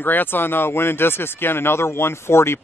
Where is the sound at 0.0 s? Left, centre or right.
Left.